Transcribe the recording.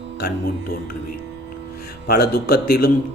கண்முன் தோன்றுவேன். பல துக்கத்திலும்.